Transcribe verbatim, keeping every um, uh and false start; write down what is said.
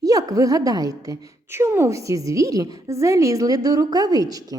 Як ви гадаєте, чому всі звірі залізли до рукавички?